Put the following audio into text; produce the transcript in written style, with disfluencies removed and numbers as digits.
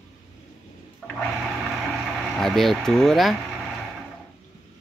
Abertura.